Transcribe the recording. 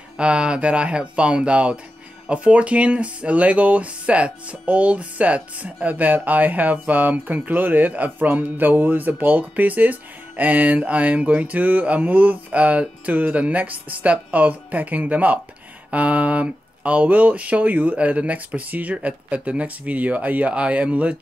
That I have found out. 14 Lego sets, old sets that I have concluded from those bulk pieces, and I am going to move to the next step of packing them up. I will show you the next procedure at the next video. I am